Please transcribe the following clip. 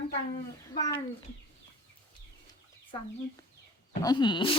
ตังบ้าน สัน อื้อหือ